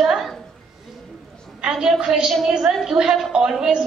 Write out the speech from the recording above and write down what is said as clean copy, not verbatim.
And your question is that you have always